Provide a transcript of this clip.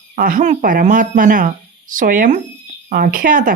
അഹം പരമാത്മന സ്വയം ആഖ്യാത.